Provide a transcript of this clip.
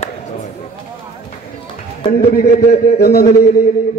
2 wicket എന്ന നിലയിൽ.